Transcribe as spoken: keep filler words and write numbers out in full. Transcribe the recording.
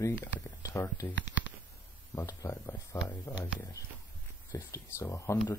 Three, I get thirty. Multiplied by five, I get fifty. So a hundred.